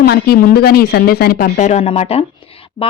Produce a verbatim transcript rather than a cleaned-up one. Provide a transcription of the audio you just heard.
మనకి ముందుగానే ఈ సందేశాన్ని పంపారు అన్నమాట.